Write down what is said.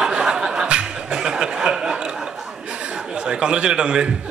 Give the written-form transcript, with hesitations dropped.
So I congratulate Amway.